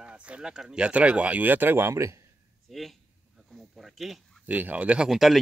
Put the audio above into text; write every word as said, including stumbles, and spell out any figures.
Hacer la carnita. Ya traigo, yo ya traigo hambre. Sí, como por aquí. Sí, deja juntarle.